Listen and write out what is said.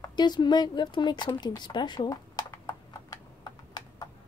We have to make something special.